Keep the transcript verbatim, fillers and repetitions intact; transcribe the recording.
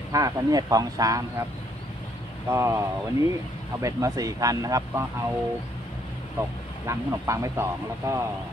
ท่าพะเนียดคลองช้างครับ ก็วันนี้เอาเบ็ดมาสี่คันนะครับ ก็เอา ตกลำขนมปังไปสองแล้วก็